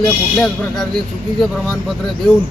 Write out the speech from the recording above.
कुठल्याच प्रकारचे चुकीचे प्रमाणपत्र देऊन.